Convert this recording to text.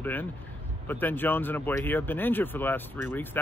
In, but then Jones and Ogbuehi have been injured for the last 3 weeks.